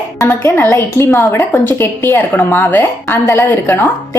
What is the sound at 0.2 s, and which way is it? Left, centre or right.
A woman's voice, left.